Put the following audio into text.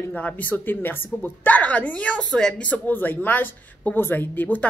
Balingaka biso te. Merci mpo botalaka nyonso ya biso, mpo bozwa image, mpo bozwa idée. Botala.